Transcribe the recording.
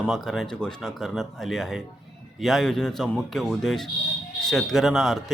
जमा करण्याची घोषणा करण्यात आली आहे. या योजनेचा मुख्य उद्देश शेतकऱ्यांना आर्थिक.